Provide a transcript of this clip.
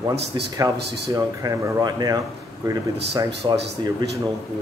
Once this Calvus you see on camera right now grew to be the same size as the original, we